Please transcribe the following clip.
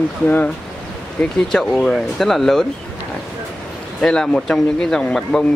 Cái chậu rất là lớn. Đây là một trong những cái dòng mật bông.